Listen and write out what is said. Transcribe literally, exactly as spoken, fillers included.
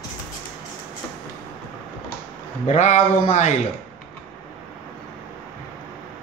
Bravo Milo.